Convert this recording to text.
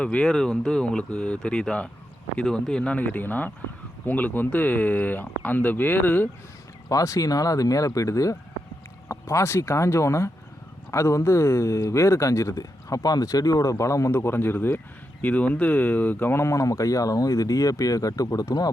வேர் வந்து உங்களுக்கு தெரியுதா? இது வந்து என்னன்னு கேட்டிங்கன்னா, உங்களுக்கு வந்து அந்த வேர் பாசியினால் அது மேலே போயிடுது. பாசி காஞ்சோடனே அது வந்து வேர் காஞ்சிருது. அப்போ அந்த செடியோட பலம் வந்து குறைஞ்சிருது. இது வந்து கவனமாக நம்ம கையாளணும். இது டிஏபியை கட்டுப்படுத்தணும்.